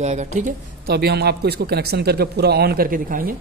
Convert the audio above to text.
जाएगा, ठीक है। तो अभी हम आपको इसको कनेक्शन करके पूरा ऑन करके दिखाएंगे।